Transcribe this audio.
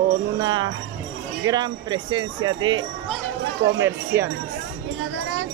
Con una gran presencia de comerciantes.